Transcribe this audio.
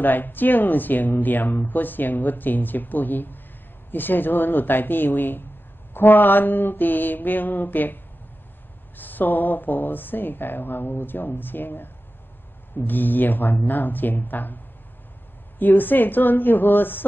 来正性念佛成佛真实不虚。伊世尊有大智慧，宽智明白娑婆世界凡夫众生啊，义的烦恼真重。由世尊一佛。